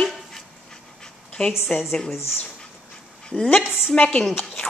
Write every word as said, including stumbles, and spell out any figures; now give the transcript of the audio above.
Cake says it was lip smacking.